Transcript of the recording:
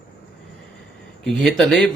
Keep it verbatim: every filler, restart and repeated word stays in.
की घेतले.